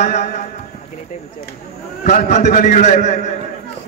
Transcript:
കാൽപന്ത് കളിയുടെ.